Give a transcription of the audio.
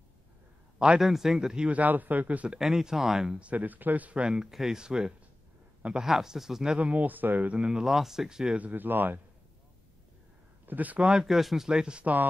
I don't think that he was out of focus at any time, said his close friend Kay Swift, and perhaps this was never more so than in the last 6 years of his life. To describe Gershwin's later style